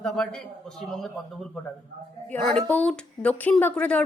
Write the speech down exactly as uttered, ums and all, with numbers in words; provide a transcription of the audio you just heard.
Party পশ্চিমবঙ্গে পদ্মফুল ফোটাবে। Bureau report, দক্ষিণ বাঁকুড়া।